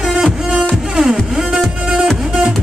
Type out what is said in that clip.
(no speech)